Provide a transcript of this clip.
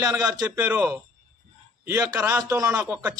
కళ్యాణ్ గారు చెప్పారు, ఈ యొక్క రాష్ట్రంలో నాకు ఒక్క